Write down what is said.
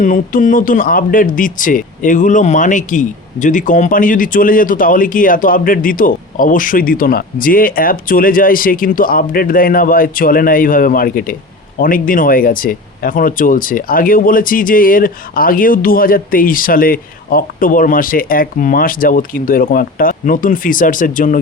নতুন নতুন আপডেট দিচ্ছে, এগুলো মানে কি? যদি কোম্পানি যদি চলে যেত তাহলে কি এত আপডেট দিত? অবশ্যই দিত না। যে অ্যাপ চলে যায় সে কিন্তু আপডেট দেয় না বা চলে না এইভাবে মার্কেটে। অনেক দিন হয়ে গেছে, এখনও চলছে। আগেও বলেছি যে এর আগেও 2023 সালে অক্টোবর মাসে এক মাস যাবৎ কিন্তু এরকম একটা নতুন ফিচার্সের জন্য।